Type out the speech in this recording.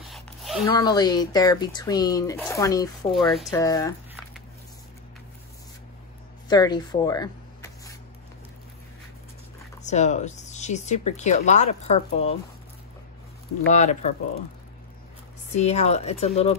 Normally they're between 24 to 34. So she's super cute. A lot of purple. A lot of purple. See how it's a little